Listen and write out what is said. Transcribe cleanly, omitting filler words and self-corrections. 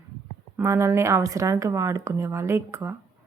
మనల్ని అవసరానికి వాడుకునే వాళ్ళే ఎక్కువ.